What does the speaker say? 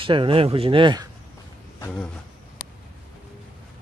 したよね、富士ね。うん。